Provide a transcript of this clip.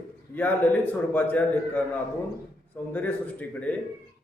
या ललित स्वरूपाच्या लेखनातून सौंदर्यसृष्टीकडे.